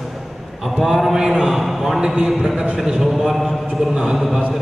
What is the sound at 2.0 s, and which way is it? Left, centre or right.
Speech, centre.